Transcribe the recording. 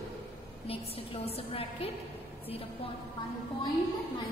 Next close the bracket, 0.1.9.